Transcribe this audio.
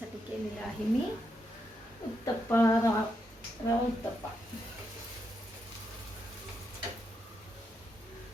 केलेला आहे मी उत्तप्पा, रवा उत्तप्पा.